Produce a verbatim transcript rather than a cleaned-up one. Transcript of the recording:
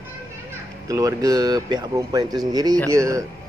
Keluarga pihak perempuan itu sendiri Ya. Dia.